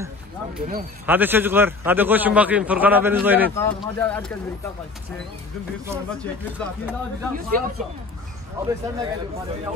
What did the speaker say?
Hadi çocuklar, hadi koşun bakayım, Furkan abiniz oynayın. Hadi herkes birlikte kaçsın. Bizim büyük salonda çekmiş zaten. Abi sen de gel.